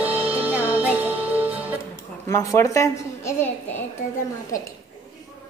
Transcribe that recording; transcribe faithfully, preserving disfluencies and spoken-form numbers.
Tata Mapete. ¿Más fuerte? Sí, es de Tata Mapete.